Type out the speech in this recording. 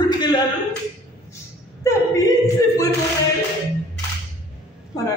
Porque la luz también se fue con él. Para.